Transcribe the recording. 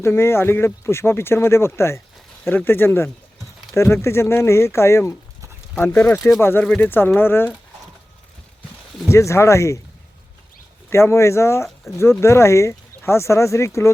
तुम्ही अलीकडे पुष्पा पिक्चरमध्ये बघताय रक्तचंदन, तर रक्तचंदन हे कायम आंतरराष्ट्रीय बाजारपेठेत चालणारं जे झाड आहे, त्यामुळे ह्याचा जो दर आहे हा सरासरी किलो.